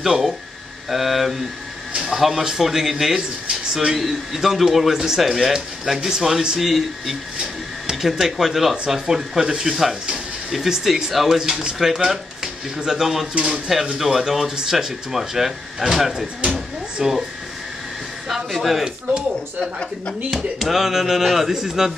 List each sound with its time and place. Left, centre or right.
0.0 s speech: centre
3.2 s speech: right
18.5 s speech: centre
20.5 s speech: centre